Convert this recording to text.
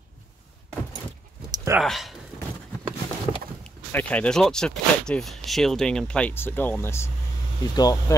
Okay, there's lots of protective shielding and plates that go on this. You've got